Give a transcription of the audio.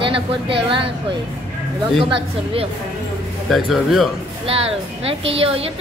En la cuenta de banco y el banco me absorbió. ¿Te absorbió? Claro, no es que yo